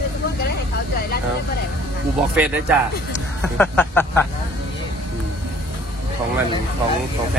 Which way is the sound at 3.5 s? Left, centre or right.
Centre.